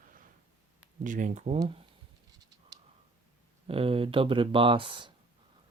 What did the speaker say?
dźwięku. Dobry bas.